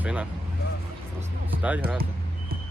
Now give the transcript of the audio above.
Машинах. Сідають грати.